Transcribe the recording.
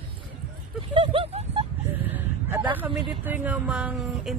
Adda kami ditoy nga mang.